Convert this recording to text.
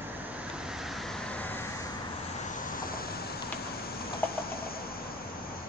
(no speech)